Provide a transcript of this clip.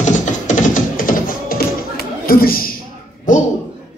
Дүдүш. Бул.